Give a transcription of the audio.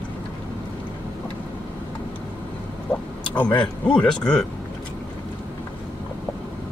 Oh man, ooh, that's good.